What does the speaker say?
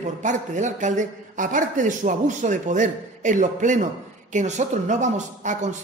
Por parte del alcalde, aparte de su abuso de poder en los plenos, que nosotros no vamos a